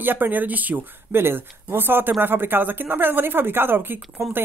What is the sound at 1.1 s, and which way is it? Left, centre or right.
Speech, right.